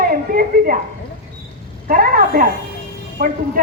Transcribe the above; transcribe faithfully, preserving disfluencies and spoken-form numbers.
MPSC द्या, करा ना अभ्यास, पण तुमच्या.